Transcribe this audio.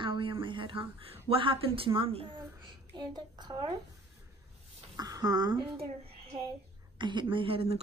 Owie on my head, huh? What happened to mommy? In the car. Uh-huh. In their head. I hit my head in the